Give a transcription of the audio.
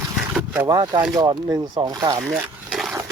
แต่ว่าการหยอด1 2 3เนี่ย